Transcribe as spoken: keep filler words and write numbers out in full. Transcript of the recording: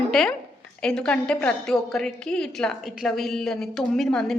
అంటే ఎందుకంటే ప్రతి ఒక్కరికి ఇట్లా ఇట్లా వీళ్ళని తొమ్మిది మందిని.